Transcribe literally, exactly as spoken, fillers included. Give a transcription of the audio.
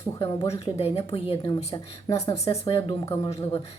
Слухаємо Божих людей, не поєднуємося. У нас на все своя думка, можливо.